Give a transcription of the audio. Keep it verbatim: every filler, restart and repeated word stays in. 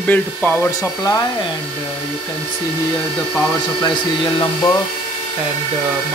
Built power supply, and uh, you can see here the power supply serial number and uh,